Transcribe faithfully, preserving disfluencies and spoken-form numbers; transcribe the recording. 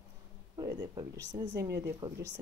Buraya da yapabilirsiniz. Zemine de yapabilirsiniz.